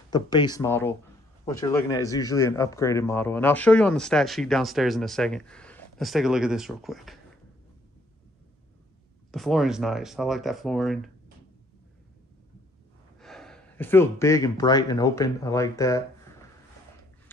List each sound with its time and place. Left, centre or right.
0.1 s a man's voice: centre
9.3 s a man's voice: centre
13.2 s speech: centre